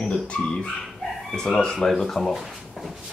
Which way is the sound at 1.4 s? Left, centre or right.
Centre.